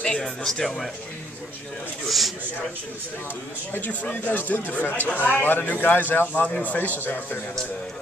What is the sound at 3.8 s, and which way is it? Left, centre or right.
Speech, left.